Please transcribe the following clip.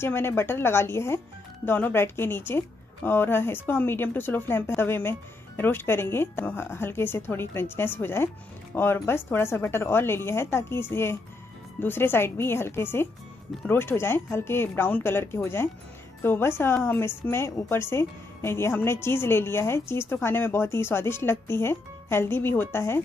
मैंने बटर लगा लिया है दोनों ब्रेड के नीचे और इसको हम medium to slow flame पे तवे में रोस्ट करेंगे, तो हल्के से थोड़ी क्रंचनेस हो जाए। और बस थोड़ा सा बटर और ले लिया है ताकि ये दूसरे साइड भी हल्के से रोस्ट हो जाएं, हल्के ब्राउन कलर के हो जाएं। तो बस हम इसमें ऊपर से ये हमने चीज़ ले लिया है। चीज़ तो खाने में बहुत ही स्वादिष्ट लगती है, हेल्दी भी होता है।